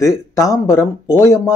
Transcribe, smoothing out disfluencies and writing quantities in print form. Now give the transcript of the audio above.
Tambaram OMR.